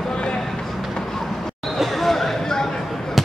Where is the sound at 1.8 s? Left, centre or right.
Centre.